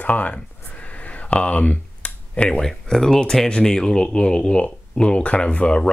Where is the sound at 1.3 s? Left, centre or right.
Left.